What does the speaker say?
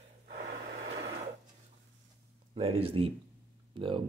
That is the